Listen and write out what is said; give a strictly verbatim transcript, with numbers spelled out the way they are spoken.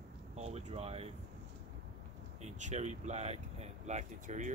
All-wheel drive in cherry black and black interior.